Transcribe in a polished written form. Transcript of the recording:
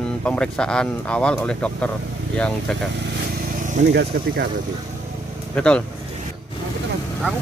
Pemeriksaan awal oleh dokter yang jaga. Meninggal seketika berarti? Betul. Aku.